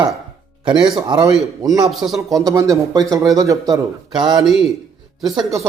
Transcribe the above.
కనీసం 60 ఉన్న అప్సరసలు కొంతమంది 30 చిల్లర ఏదో చెప్తారు. కానీ త్రిశంక.